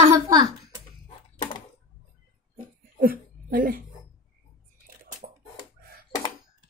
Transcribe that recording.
Apa? Mana?